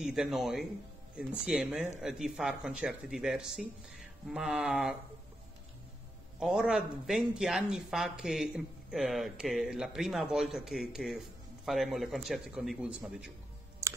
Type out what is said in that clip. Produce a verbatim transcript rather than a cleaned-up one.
Da noi insieme eh, di fare concerti diversi, ma ora venti anni fa che, eh, che è la prima volta che, che faremo le concerti con i Ghouls Giù.